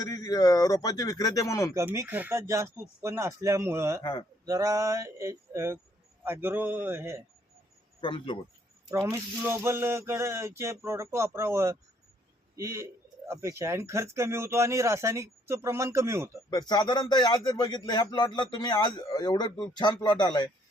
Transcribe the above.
रोपाचे विक्रेते म्हणून? कमी खर्चात जास्त उत्पन्न असल्यामुळं जरा अग्रो हे promise global. Promise global कडे प्रोडक्ट वापरावं ही अपेक्षा आहे आणि खर्च कमी होतो आणि रासायनिकचं प्रमाण कमी होतं. बरं, साधारणतः आज जर बघितलं ह्या प्लॉटला तुम्ही, आज एवढं छान प्लॉट आलाय.